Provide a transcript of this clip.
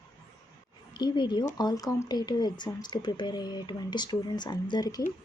ఈ video all competitive ఎగ్జామ్స్కి prepare అయ్యేటువంటి స్టూడెంట్స్ అందరికీ.